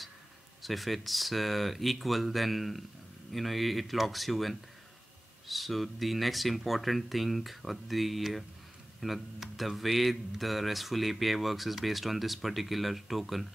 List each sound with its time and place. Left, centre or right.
0.6 s speech: centre